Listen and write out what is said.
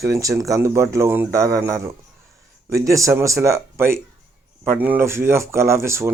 పరిష్కరించేందుకు అందుబాటులో ఉంటారన్నారు. విద్యుత్ సమస్యలపై పట్టణంలో fuse of call office.